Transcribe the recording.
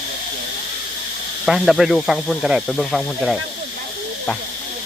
ไปเดี๋ยวไปดูฟังพุ่นก็ได้ไปเบิ่งฟังพุ่นก็ได้ ไป